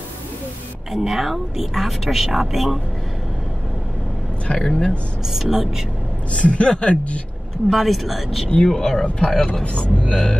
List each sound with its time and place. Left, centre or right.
0.9 s speech: centre
4.6 s speech: centre
5.3 s speech: centre
6.3 s speech: left
7.7 s speech: centre
8.6 s speech: centre
9.0 s speech: left